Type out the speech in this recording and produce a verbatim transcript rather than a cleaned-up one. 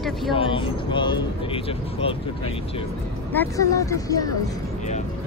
Of years. From twelve, age of twelve to twenty-two. That's a lot of years. Yeah.